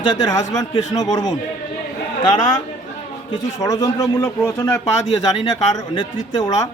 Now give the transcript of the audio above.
পঞ্চায়েতের হাজব্যান্ড কৃষ্ণ বর্মন, তারা কিছু ষড়যন্ত্রমূলক প্ররোচনায় পা দিয়ে, জানি না কার নেতৃত্বে ওরা।